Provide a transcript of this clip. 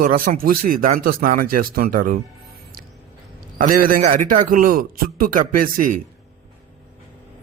రసం పూసి దాంతో స్నానం చేస్తుంటారు. అదేవిధంగా అరిటాకులు చుట్టూ కప్పేసి.